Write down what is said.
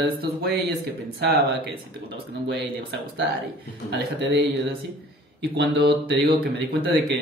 De estos güeyes que pensaba que si te juntabas con un güey le ibas a gustar y aléjate de ellos, así. Y cuando te digo que me di cuenta de que